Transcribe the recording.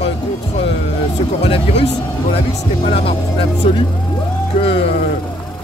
Contre ce coronavirus. On a vu que c'était pas l'absolu, que